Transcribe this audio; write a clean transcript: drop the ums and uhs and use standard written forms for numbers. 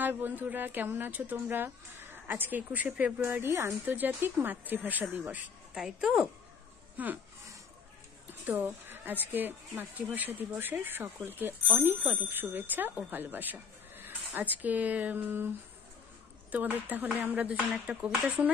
আর বন্ধুরা, কেমন আছো তোমরা? আজকে 21শে ফেব্রুয়ারি আন্তর্জাতিক মাতৃভাষা দিবস, তাই তো? তো আজকে মাতৃভাষা দিবসের সকলকে অনেক অনেক শুভেচ্ছা ও ভালোবাসা। আজকে তোমাদের তাহলে আমরা দুজন একটা কবিতা শোনাই।